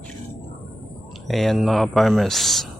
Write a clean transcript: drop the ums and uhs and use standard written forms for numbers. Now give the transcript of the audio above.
Ayan mga farmers.